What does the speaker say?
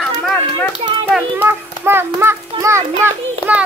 Mama, mama, mama, mama.